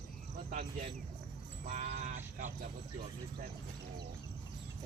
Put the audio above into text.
เมื่อตอนเย็น มากลับจากประจวบนี่เส้นโอ้โห